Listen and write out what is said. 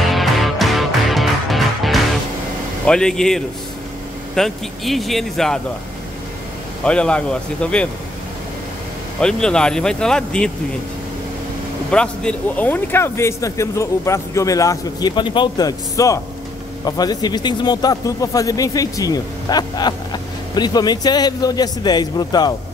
Olha aí, guerreiros. Tanque higienizado, ó. Olha lá agora, vocês estão vendo? Olha o milionário, ele vai entrar lá dentro, gente. O braço dele, a única vez que nós temos o braço de homem elástico aqui é pra limpar o tanque, só. Pra fazer serviço tem que desmontar tudo pra fazer bem feitinho. Principalmente se é revisão de S10, brutal.